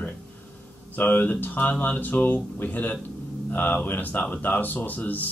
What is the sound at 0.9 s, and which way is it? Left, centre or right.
Speech, left.